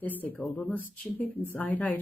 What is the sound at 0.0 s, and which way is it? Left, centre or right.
Speech, left.